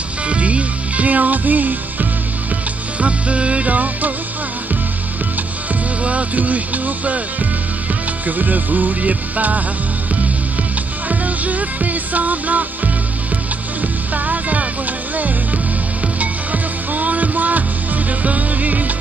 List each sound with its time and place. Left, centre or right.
0.3 s music: right
3.0 s music: right
6.0 s music: right
8.3 s music: right
11.1 s music: right
14.1 s music: right